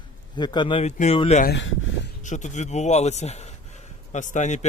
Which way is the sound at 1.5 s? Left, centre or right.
Left.